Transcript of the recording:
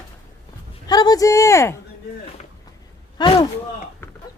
할아버지! 아유.